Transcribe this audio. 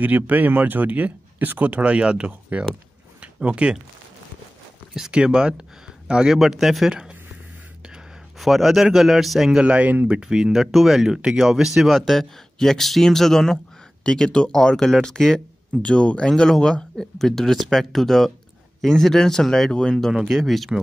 Degree पे emerge हो रही है, इसको थोड़ा याद रखोगे आप। ओके, इसके बाद आगे बढ़ते हैं फिर। For other colours angle lie in between the two value, ठीक है, ऑब्वियस सी बात है ये एक्सट्रीम्स है दोनों, ठीक है, तो और कलर्स के जो एंगल होगा with respect to the incident sunlight वो इन दोनों के बीच में।